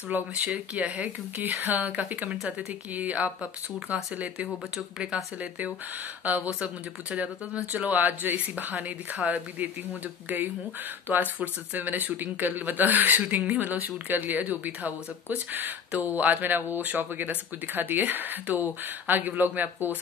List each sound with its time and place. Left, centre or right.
0.1 s speech: right
11.1 s speech: right